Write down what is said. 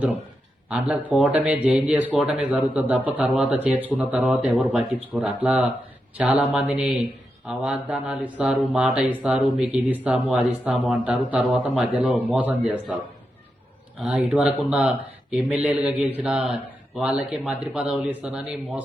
అట్లా పోవటమే, జాయిన్ చేసుకోవటమే జరుగుతుంది తప్ప తర్వాత చేర్చుకున్న తర్వాత ఎవరు పట్టించుకోరు. అట్లా చాలా మందిని ఆ వాగ్దానాలు ఇస్తారు, మాట ఇస్తారు, మీకు ఇది ఇస్తాము అది ఇస్తాము అంటారు, తర్వాత మధ్యలో మోసం చేస్తారు. ఇటువరకు ఉన్న ఎమ్మెల్యేలుగా గెలిచిన వాళ్ళకే మంత్రి పదవులు ఇస్తానని మోసం.